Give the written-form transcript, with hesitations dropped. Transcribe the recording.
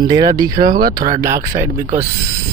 अंधेरा दिख रहा होगा थोड़ा dark side, because.